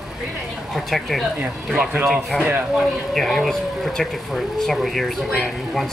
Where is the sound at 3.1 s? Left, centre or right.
Centre.